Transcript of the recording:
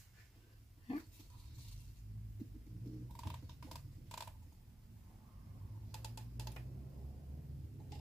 There.